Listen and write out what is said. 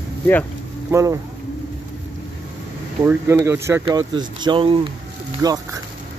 Yeah, come on over. We're gonna go check out this Junguk.